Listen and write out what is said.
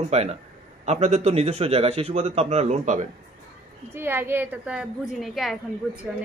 পায় না। আপনাদের তো নিজস্ব জায়গা, সেই সুবাদে তো আপনারা লোন পাবেন। জি, আগে এটা তো বুঝি নাই, এখন বুঝছি।